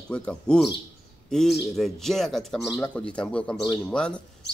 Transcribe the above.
Kuweka huru ili rejea katika mamlaka, ujitambue kwamba wewe ni mwana.